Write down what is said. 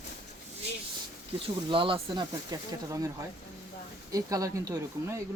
কিছু লাল আছে না আপনার ক্যাটক্যাটা রঙের হয়, এই কালার কিন্তু এরকম না। এগুলো।